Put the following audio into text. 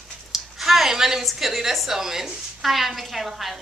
Hi, my name is Karita Selman. Hi, I'm Michaela Hiley.